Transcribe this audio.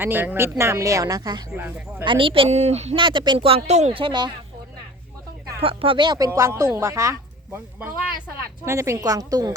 อันนี้ปิดน้ำแล้วนะคะ อันนี้เป็นน่าจะเป็นกวางตุ้งใช่ไหม พอแววเป็นกวางตุ้งปะคะ เพราะว่าสลัด น่าจะเป็นกวางตุ้ง